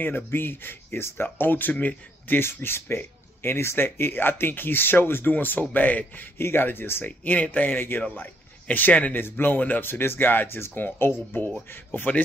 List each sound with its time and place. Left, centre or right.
0.0 s speech: left
6.3 s speech: left
7.1 s a man's voice: left
9.1 s speech: left